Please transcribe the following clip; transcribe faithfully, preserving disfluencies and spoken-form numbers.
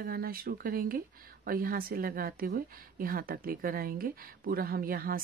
लगाना शुरू करेंगे और यहाँ से लगाते हुए यहाँ तक लेकर आएंगे। पूरा हम यहाँ।